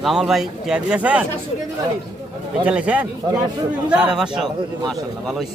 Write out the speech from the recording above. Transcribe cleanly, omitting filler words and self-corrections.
জামাল ভাই টিয়া দিয়েছেন, বেচে 550। মাশাল্লাহ, ভালো হয়েছে।